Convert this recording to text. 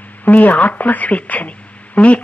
నీ ఆత్మస్వేచ్ఛని, నీ.